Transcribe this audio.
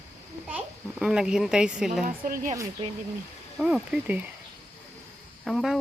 Hintay? Naghintay sila. Mamasol niya, may pwede mi. Oh, pwede. Ang bawal.